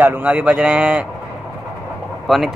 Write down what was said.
डालूंगा। अभी बज रहे हैं 2:45।